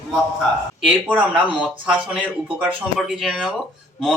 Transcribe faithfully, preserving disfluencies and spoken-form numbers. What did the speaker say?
মৎস্যাসন। এরপর আমরা মৎস্যাসনের উপকার সম্পর্কে জেনে নেব।